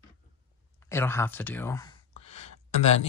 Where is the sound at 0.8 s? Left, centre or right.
Centre.